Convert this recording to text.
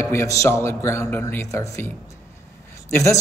We have solid ground underneath our feet. If that's